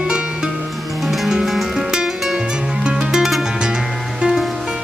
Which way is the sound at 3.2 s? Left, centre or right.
Centre.